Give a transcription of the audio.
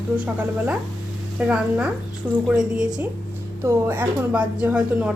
তো সকালবেলা রান্না শুরু করে দিয়েছি। তো এখন বাজছে হয়তো 9টা।